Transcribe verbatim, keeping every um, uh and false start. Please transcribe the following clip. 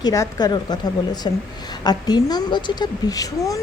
কিরাত কারোর কথা বলেছেন। আর তিন নম্বর যেটা ভীষণ।